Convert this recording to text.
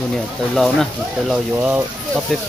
Niam tais laus na, niam tais laus yuav ob peb.